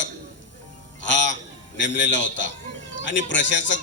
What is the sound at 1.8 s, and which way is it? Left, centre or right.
A man's voice, left.